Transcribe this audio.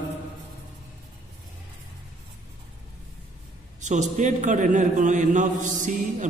So spade card என்ன இருக்கணும்? N of C.